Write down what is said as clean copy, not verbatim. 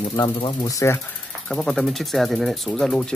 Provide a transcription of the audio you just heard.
Một năm cho các bác mua xe. Các bác quan tâm đến chiếc xe thì liên hệ số Zalo trên.